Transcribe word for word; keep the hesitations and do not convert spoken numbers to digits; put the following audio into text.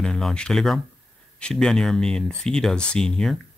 And launch Telegram. Should be on your main feed as seen here.